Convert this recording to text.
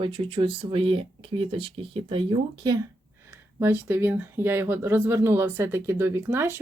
По чуть-чуть свої квіточки хітаюки. Бачите, я його розвернула все-таки до вікна, щоб